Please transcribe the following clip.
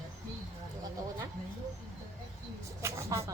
ดูการ์ตูนนะ เช็ดน้ำตาก่อน